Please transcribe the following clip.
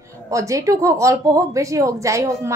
ও যেটুক হোক, অল্প হোক বেশি হোক যাই হোক।